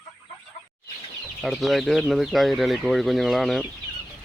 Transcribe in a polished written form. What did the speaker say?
അടുത്തതായിട്ട് വരുന്നത് കൈരളി കോഴിക്കുഞ്ഞുങ്ങളാണ്.